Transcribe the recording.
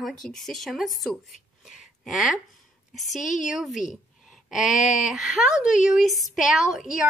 Aqui que se chama SUV, né? CUV. How do you spell your